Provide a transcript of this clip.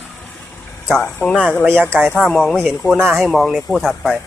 กะข้างหน้าระยะไกลถ้ามองไม่เห็นคู่หน้าให้มองในคู่ถัดไป